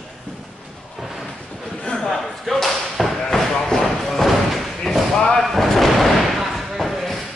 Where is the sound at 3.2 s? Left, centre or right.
Centre.